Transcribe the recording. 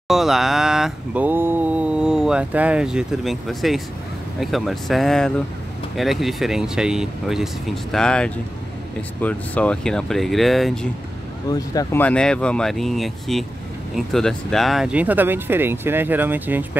Olá, boa tarde, tudo bem com vocês? Aqui é o Marcelo. E olha que diferente aí hoje esse fim de tarde, esse pôr do sol aqui na Praia Grande. Hoje tá com uma névoa marinha aqui em toda a cidade, então tá bem diferente, né? Geralmente a gente